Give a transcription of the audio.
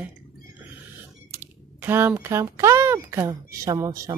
Кам кам кам кам шамол шамол.